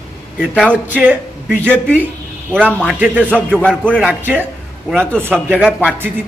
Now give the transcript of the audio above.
এটা হচ্ছে বিজেপি, ওরা মাঠেতে সব জোগাড় করে রাখছে, ওরা তো সব জায়গায় প্রার্থী।